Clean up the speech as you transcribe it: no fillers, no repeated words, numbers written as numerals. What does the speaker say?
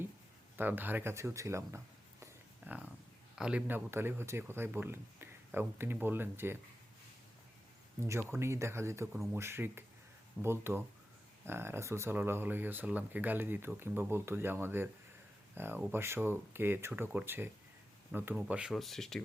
তার ধারে কাছেও ছিলাম না। আলী ইবনে আবু তালিব হচ্ছে এ কথাই বললেন এবং তিনি বললেন যে যখনই দেখা যেত কোনো মুশরিক বলতো, রাসূল সাল্লাল্লাহু আলাইহি ওয়াসাল্লামকে গালি দিত কিংবা বলতো যে আমাদের উপাস্যকে ছোট করছে, নতুন উপাস্য সৃষ্টি।